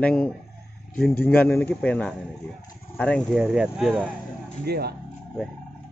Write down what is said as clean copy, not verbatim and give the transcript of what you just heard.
Neng glindingan ini iki penak ngene iki. Arek geret ya to. Nggih, Pak. Weh.